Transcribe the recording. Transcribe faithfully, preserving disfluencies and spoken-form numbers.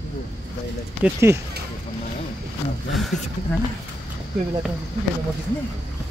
त्यति। कोही बेला त कोही बेला म खिच्ने।